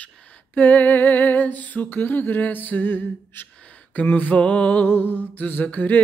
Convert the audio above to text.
Peço que regresses, que me voltes a querer.